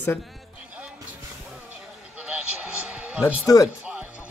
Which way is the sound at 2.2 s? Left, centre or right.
Centre.